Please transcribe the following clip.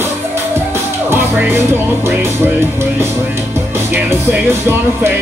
Heartbreak is gonna break, break, break, break, break. And the fake is gonna fake.